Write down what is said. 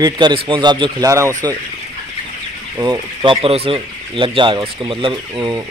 Feed का response आप जो खिला रहा हूँ उसको प्रॉपर उसे लग जाएगा, उसको मतलब।